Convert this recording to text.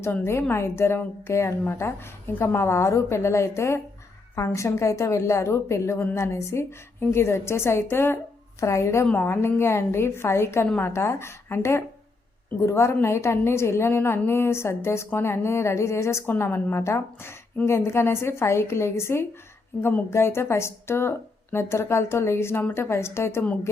ఉంది మా ఇద్దరికే అనమాట. ఇంకా మా వారు పిల్లలైతే ఫంక్షన్కి అయితే వెళ్ళారు, పెళ్ళి ఉందనేసి. ఇంక ఇది వచ్చేసి అయితే ఫ్రైడే మార్నింగే అండి, 5కి అనమాట. అంటే గురువారం నైట్ అన్నీ చెల్లి నేను అన్నీ సర్దేసుకొని అన్నీ రెడీ చేసేసుకున్నాం అనమాట. ఇంకెందుకనేసి 5కి లెగిసి ఇంకా ముగ్గు అయితే ఫస్ట్ నిద్రకాలతో లెగిసినామంటే ఫస్ట్ అయితే ముగ్గు.